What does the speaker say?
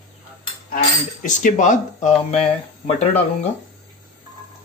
And इसके बाद मैं मटर डालूंगा।